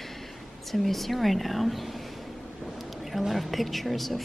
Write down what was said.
It's a museum right now. There are a lot of pictures of